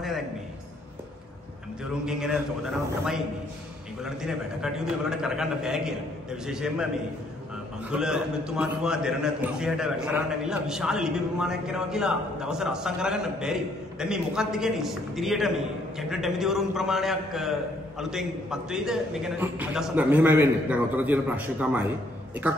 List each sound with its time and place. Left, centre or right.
2.0 s a man's voice: centre
4.0 s a man's voice: centre
7.9 s a man's voice: centre